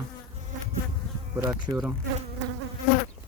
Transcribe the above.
Bırakıyorum.